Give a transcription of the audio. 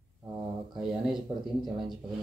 Gayanya seperti ini dan lain sebagainya.